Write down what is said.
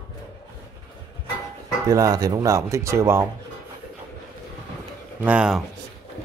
Tila thì lúc nào cũng thích chơi bóng. Nào.